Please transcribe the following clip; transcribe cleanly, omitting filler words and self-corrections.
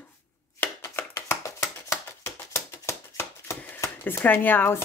Das kann ja auch